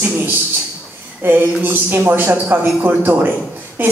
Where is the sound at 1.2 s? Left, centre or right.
Right.